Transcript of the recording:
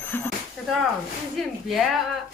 小豆，最近别。